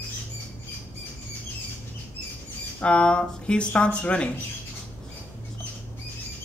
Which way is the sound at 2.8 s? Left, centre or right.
Left.